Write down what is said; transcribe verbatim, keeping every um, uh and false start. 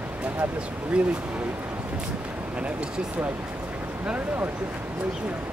That had this really great concept. And it was just like, I don't know, it just was, you know,